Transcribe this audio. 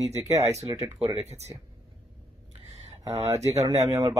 নিজেকে আইসোলেটেড করে রেখেছি, যে কারণে আমি আমার